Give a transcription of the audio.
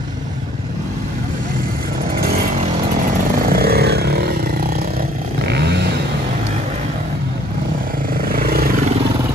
(no speech)